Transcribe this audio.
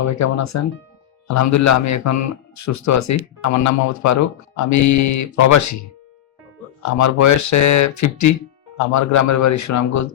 সবাই কেমন আছেন? আলহামদুলিল্লাহ, আমি এখন সুস্থ আছি। আমার নাম মোহাম্মদ ফারুক, আমি প্রবাসী। আমার বয়স 50। আমার গ্রামের বাড়ি সুনামগঞ্জ।